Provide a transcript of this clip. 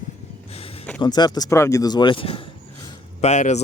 Концерти справді дозволять.